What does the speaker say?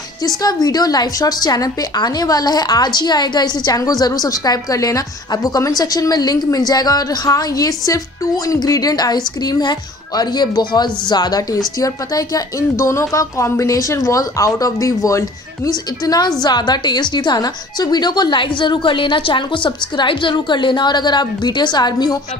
जिसका video live shorts channel पे आने वाला है, आज ही आएगा, इसलिए चैनल को ज़रूर सब्सक्राइब कर लेना। आपको कमेंट सेक्शन में लिंक मिल जाएगा। और हाँ, ये सिर्फ 2 ingredient ice cream है और ये बहुत ज़्यादा टेस्टी है। और पता है क्या, इन दोनों का combination was out of the world, means इतना ज़्यादा टेस्टी था ना। सो वीडियो को लाइक ज़रूर कर लेना, चैनल को सब्सक्राइब ज़रूर कर लेना। और अगर आप BTS army हो।